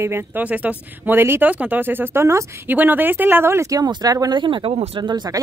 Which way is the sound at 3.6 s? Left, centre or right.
Right.